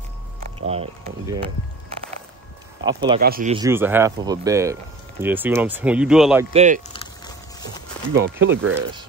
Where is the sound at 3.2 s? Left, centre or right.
Right.